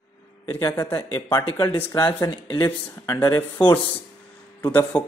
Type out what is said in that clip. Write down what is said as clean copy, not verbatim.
फिर क्या कहता है, a particle describes an ellipse under a force to the